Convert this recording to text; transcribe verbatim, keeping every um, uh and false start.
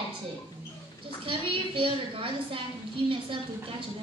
To. Just cover your field or guard the sack, and if you mess up, we've got your back.